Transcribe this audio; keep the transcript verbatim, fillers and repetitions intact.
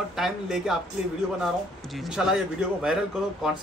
Time लेके आपके लिए वीडियो बना रहा हूँ। जी जी। इंशाल्लाह ये वीडियो को वायरल करो। कौन।